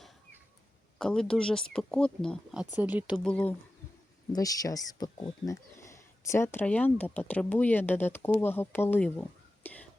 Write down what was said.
Коли дуже спекотно, а це літо було весь час спекотне, ця троянда потребує додаткового поливу.